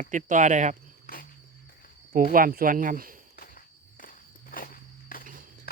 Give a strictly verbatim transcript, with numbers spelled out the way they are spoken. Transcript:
ติดต่อได้ครับ ปลูกความสวนครับ